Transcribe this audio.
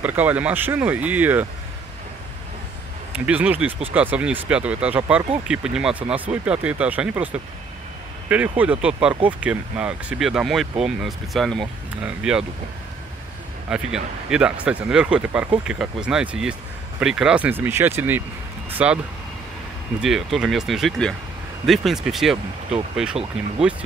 Парковали машину и без нужды спускаться вниз с пятого этажа парковки и подниматься на свой пятый этаж, они просто переходят от парковки к себе домой по специальному виадуку. Офигенно. И да, кстати, наверху этой парковки, как вы знаете, есть прекрасный, замечательный сад, где тоже местные жители, да и, в принципе, все, кто пришел к ним в гости.